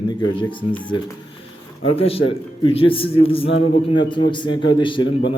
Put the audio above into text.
Göreceksinizdir. Arkadaşlar, ücretsiz yıldızname bakımı yaptırmak isteyen kardeşlerim bana